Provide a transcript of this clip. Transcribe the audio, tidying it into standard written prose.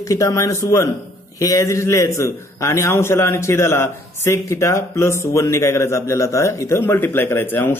Theta minus one hey as it is लिहायचं आणि अंशाला आणि छेदाला sec theta plus one ने काय करायचं आपल्याला आता इथं मल्टिप्लाय करायचं. अंश.